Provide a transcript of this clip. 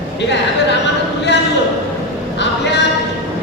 ठीक आहे, आता रामानं तुले आणलं आपल्या.